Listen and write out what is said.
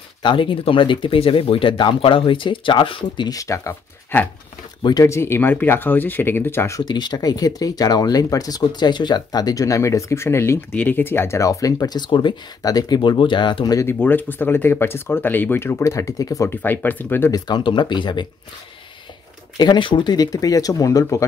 তাহলে কিন্তু তোমরা দেখতে পেয়ে যাবে বইটার দাম করা হয়েছে 430 টাকা। হ্যাঁ, বইটার যে এমআরপি রাখা হয়েছে সেটা কিন্তু 430 টাকা। এক্ষেত্রেই যারা অনলাইন পারচেস করতে চাইছো তাদের জন্য আমি ডেসক্রিপশনে লিঙ্ক দিয়ে রেখেছি, আর যারা অফলাইন পারচেস করবে তাদেরকে বলবো, যারা তোমরা যদি বোরাজ পুস্তকালয় থেকে পারচেস করো তাহলে এই বইটার উপরে 30 থেকে 45% পর্যন্ত ডিসকাউন্ট তোমরা পেয়ে যাবে। এখানে শুরুতেই দেখতে পেয়ে যাচ্ছ মণ্ডল প্রকাশ।